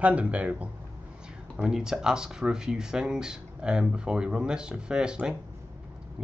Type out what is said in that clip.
Dependent variable. And we need to ask for a few things before we run this. So firstly, we